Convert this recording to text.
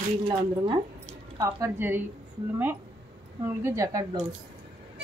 க்ரீனில் வந்துருங்க. காப்பர் ஜெரி ஃபுல்லுமே உங்களுக்கு ஜக்கார்ட் ப்ளவுஸ்.